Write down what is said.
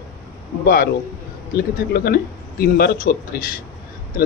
12, তাহলে কী থাকলো এখানে? 3 12 36। তাহলে।